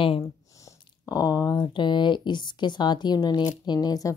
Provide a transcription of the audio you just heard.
और इसके साथ ही उन्होंने अपने नए।